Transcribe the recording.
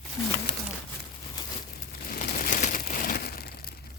นี่เด้อค่ะ